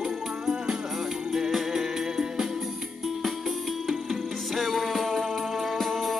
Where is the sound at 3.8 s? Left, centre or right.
Centre.